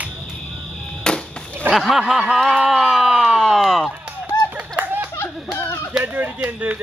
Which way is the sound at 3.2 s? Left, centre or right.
Centre.